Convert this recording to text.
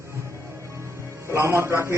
সালামত রাখে।